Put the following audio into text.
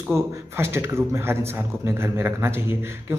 इसको first aid के रूप में हर इंसान को अपने घर में रखना चाहिए, क्योंकि।